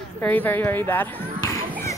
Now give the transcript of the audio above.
Very, very, very bad.